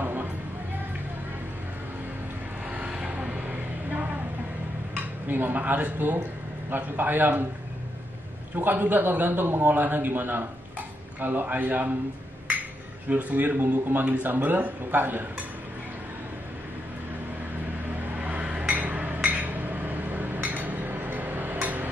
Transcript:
Mama. Nih Mama Aris tuh nggak suka ayam. Suka juga tergantung mengolahnya gimana. Kalau ayam suwir-suwir bumbu kemangi di sambal suka ya.